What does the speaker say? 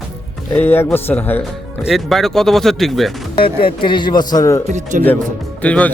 এই এক বছর হয়। এর বাইরে কত বছর টিকবে? 30 বছর। 30 বছর।